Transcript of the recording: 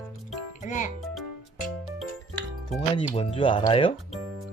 네. 동안이 뭔 줄 알아요?